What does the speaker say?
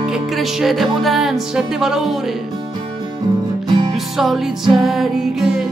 Che cresce de potenza e de valore, più sono gli zeri che